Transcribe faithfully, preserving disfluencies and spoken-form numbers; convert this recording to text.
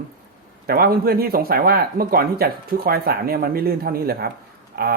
แต่ว่าเพื่อนๆที่สงสัยว่าเมื่อก่อนที่จัดชุดคอยสามเนี่ยมันไม่ลื่นเท่านี้เลยครับ